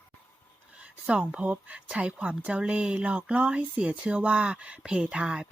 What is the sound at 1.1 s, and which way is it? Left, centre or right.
Speech, centre.